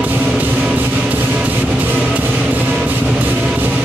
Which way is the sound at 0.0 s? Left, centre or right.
Right.